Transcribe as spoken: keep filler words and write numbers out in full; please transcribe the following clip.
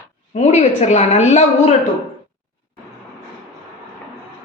மூடி வச்சிடலாம், நல்லா ஊறட்டும்.